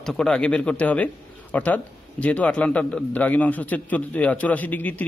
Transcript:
পার্থক্যটা আগে বের করতে হবে। অর্থাৎ যেহেতু আটলান্টার দ্রাঘিমাংশ হচ্ছে 84 ডিগ্রি।